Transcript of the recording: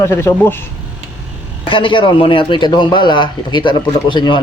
Sa ubos. Kani karon mo ni ato ikaduhang bala, ipakita na pud nako sa inyo.